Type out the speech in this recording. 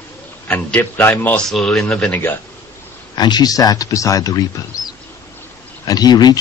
And dip thy morsel in the vinegar. And she sat beside the reapers. And he reached.